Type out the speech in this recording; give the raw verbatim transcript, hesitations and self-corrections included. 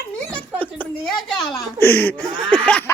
నీళ్ళు ఎత్తుకొచ్చింది, ఏం చేయాలా?